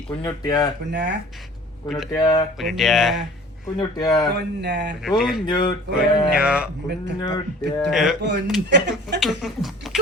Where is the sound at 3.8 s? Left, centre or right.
Centre.